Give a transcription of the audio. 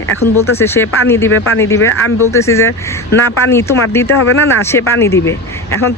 এখন বলতেছে সে পানি দিবে, পানি দিবে। আমি বলতেছি যে না, পানি তোমার দিতে হবে না, না সে পানি দিবে। এখন।